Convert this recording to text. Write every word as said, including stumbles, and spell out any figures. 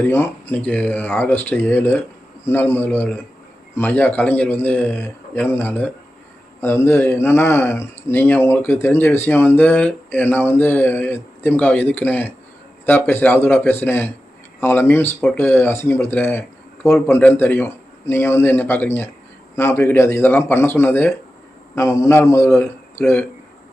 தெரியும், இன்றைக்கி ஆகஸ்ட் ஏழு முன்னாள் முதல்வர் ஐயா கலைஞர் வந்து இறந்த நாள். அது வந்து என்னென்னா, நீங்கள் உங்களுக்கு தெரிஞ்ச விஷயம் வந்து நான் வந்து திமுகவை எதிர்க்கிறேன், இதாக பேசுகிறேன், அவதூறாக பேசுகிறேன், அவங்கள மீம்ஸ் போட்டு அசிங்கப்படுத்துகிறேன், ட்ரோல் பண்ணுறேன்னு தெரியும். நீங்கள் வந்து என்னை பார்க்குறீங்க. நான் அப்படி கிடையாது. இதெல்லாம் பண்ண சொன்னது நம்ம முன்னாள் முதல்வர் திரு.